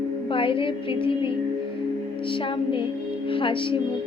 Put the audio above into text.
বাইরের পৃথিবীর সামনে হাসি মুখে।